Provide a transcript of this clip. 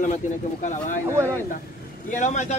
Me tiene que buscar la vaina esta. Y el hombre está.